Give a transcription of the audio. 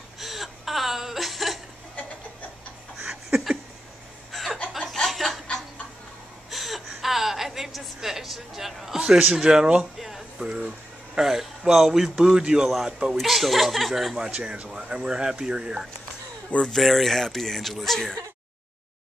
I think just fish in general. Fish in general? Yes. Boo. All right. Well, we've booed you a lot, but we still love you very much, Angela, and we're happy you're here. We're very happy Angela's here.